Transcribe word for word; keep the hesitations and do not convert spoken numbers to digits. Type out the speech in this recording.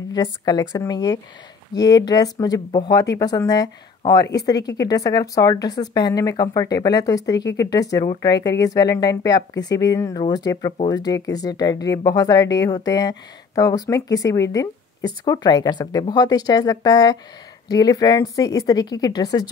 Dress collection में ये ये ड्रेस मुझे बहुत ही पसंद है। और इस तरीके की ड्रेस अगर आप शॉर्ट ड्रेसेस पहनने में कंफर्टेबल है तो इस तरीके की ड्रेस ज़रूर ट्राई करिए इस वैलेंटाइन पे। आप किसी भी दिन rose day, propose day, kiss day, teddy day, बहुत सारे डे होते हैं, तो आप उसमें किसी भी दिन इसको ट्राई कर सकते हैं। बहुत ही स्टाइलिश लगता है रियली फ्रेंड्स इस तरीके की ड्रेसेस।